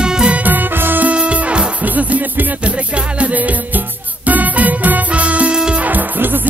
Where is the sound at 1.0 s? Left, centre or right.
Right.